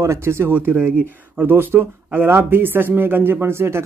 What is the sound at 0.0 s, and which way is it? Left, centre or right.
Speech, right.